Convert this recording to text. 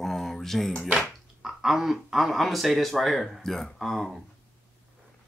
Regime. Yeah. I'm gonna say this right here. Yeah.